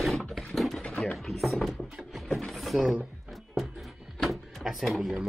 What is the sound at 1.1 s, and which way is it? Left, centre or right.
Speech, centre.